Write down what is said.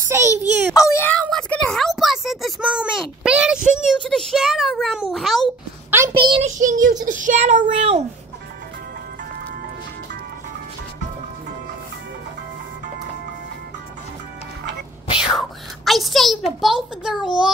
Save you. Oh yeah, what's gonna help us at this moment? Banishing you to the Shadow Realm will help. I'm banishing you to the Shadow Realm. I saved both of their lives.